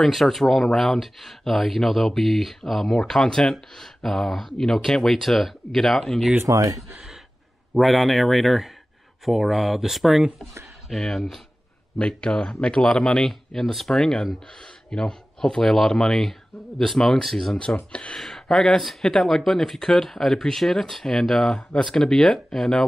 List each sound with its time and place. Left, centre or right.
0.0 s speech: centre
3.3 s speech: centre
7.7 s speech: centre
11.0 s speech: centre
12.0 s speech: left
15.6 s speech: centre
17.7 s speech: left
18.1 s speech: centre